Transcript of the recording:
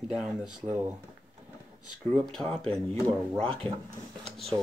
Down this little screw up top and you are rocking. So.